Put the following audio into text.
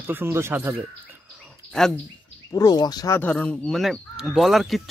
এত সুন্দর স্বাদ হবে, এক পুরো অসাধারণ, মানে বলার কিচ্ছু।